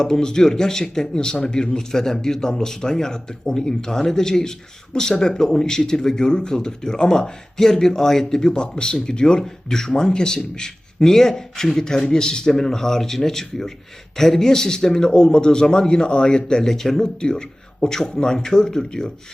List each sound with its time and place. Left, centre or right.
0.0 s speech: centre
16.6 s speech: centre
17.2 s a man's voice: left